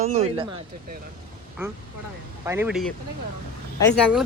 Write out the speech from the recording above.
ഒന്നുമില്ല. പനി പിടിക്കും. ഞങ്ങൾ.